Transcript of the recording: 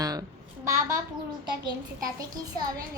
বাবা পুরুটা কিনছে, তাতে কিছু হবে না।